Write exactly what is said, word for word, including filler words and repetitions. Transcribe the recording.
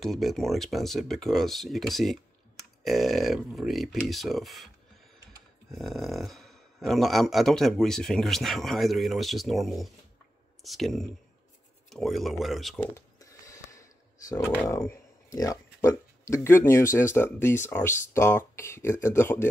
Little bit more expensive because you can see every piece of, uh, and I'm not, I'm, I don't have greasy fingers now either, you know, it's just normal skin oil or whatever it's called. So, um, yeah, but the good news is that these are stock. It, it, the, the